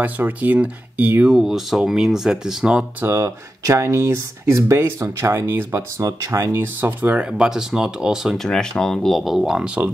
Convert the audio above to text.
13 EU, so means that it's not Chinese, it's based on Chinese, but it's not Chinese software, but it's not also international and global one. So